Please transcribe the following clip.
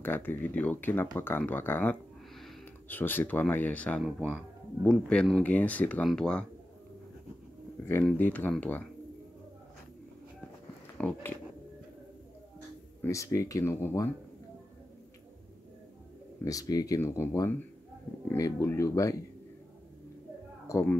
Gate videyo, ok, n ap pran 43 40. So se 3 maryaj sa nou pran. Boul pè nou gen se 33 22 33. Ok. M espere ke nou konprann. M espere ke nou konprann. Men boul yo bay. Kòm.